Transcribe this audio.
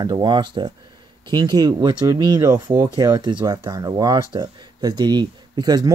On the roster. King K, which would mean there are 4 characters left on the roster, because